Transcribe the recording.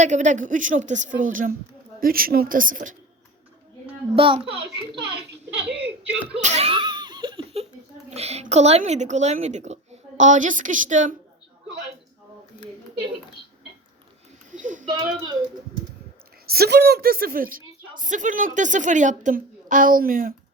Dakika, bir dakika, 3.0 olacağım. 3.0. Bam. Çok kolay. Kolay mıydı? Kolay mıydı? Ağaca sıkıştım. Kolay. Bana da öyle. 0.0. 0.0 yaptım. Ay, olmuyor.